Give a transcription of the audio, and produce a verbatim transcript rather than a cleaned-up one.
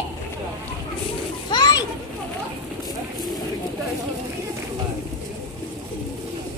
はい。